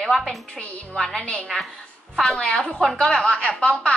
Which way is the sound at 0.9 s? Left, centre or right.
Centre.